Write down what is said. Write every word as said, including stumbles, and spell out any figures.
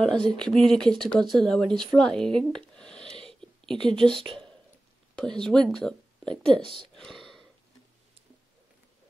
As it communicates to Godzilla when he's flying, you can just put his wings up like this.